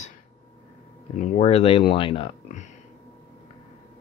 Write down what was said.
And where they line up.